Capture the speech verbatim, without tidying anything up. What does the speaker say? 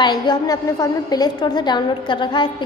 जो हमने अपने फ़ोन में प्ले स्टोर से डाउनलोड कर रखा है।